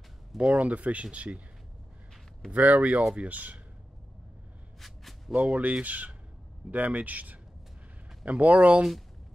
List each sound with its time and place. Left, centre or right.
0.5 s speech: right
2.5 s speech: right
4.7 s a sound: centre
5.3 s a man's voice: right